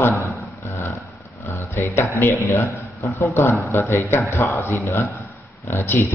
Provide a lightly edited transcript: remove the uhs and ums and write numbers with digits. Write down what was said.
Còn thấy tạp niệm nữa, con không còn có thấy cảm thọ gì nữa, chỉ.